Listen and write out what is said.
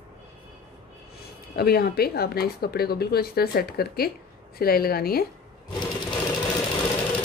अब यहाँ पे आपने इस कपड़े को बिल्कुल अच्छी तरह सेट करके सिलाई लगानी है।